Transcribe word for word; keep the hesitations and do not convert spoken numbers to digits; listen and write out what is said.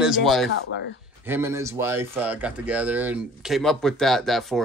His wife, Cutler. Him and his wife uh, got together and came up with that that for.